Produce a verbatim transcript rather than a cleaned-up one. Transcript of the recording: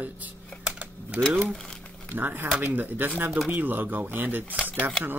Blue, not having the, it doesn't have the Wii logo, and it's definitely